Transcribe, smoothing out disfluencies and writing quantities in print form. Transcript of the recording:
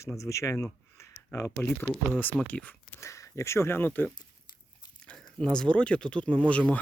Надзвичайну палітру смаків. Якщо глянути на звороті, то тут ми можемо